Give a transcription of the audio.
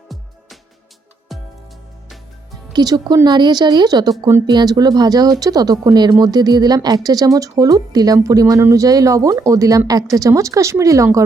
কিছুক্ষণ নাড়িয়ে চাড়িয়ে যতক্ষণ পেঁয়াজগুলো ভাজা হচ্ছে ততক্ষণ এর মধ্যে দিয়ে দিলাম 1 চা চামচ হলুদ, দিলাম পরিমাণ অনুযায়ী লবণ ও দিলাম 1 চা চামচ কাশ্মীরি লঙ্কার।